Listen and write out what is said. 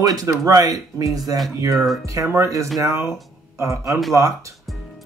Going to the right means that your camera is now unblocked.